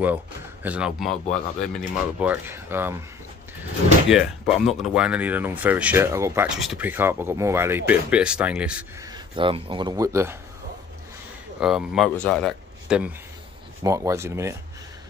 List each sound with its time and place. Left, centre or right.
0.0 s speech: centre
4.1 s speech: centre
9.1 s speech: centre
11.6 s speech: centre